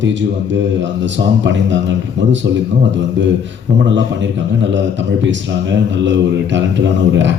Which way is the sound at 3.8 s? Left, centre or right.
Right.